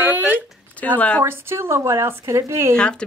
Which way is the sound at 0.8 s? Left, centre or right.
Left.